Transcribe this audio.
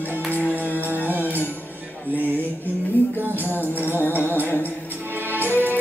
लेकिन कहाँ।